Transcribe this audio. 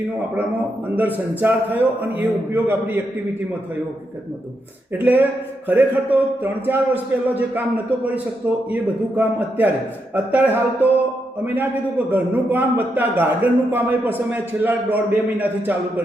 આપણામાં અંદર સંચાર થયો અને એ ઉપયોગ આપણી એક્ટિવિટીમાં થયો હકીકતમાં તો. એટલે ખરેખર તો 3-4 વર્ષ પહેલાં જે કામ નહોતો કરી શકતો એ બધું કામ અત્યારે હાલ તો અમે ના કીધું કે ઘરનું કામ વત્તા ગાર્ડનનું કામ એ પછી અમે છેલ્લા 1.5-2 મહિનાથી ચાલુ કર્યું.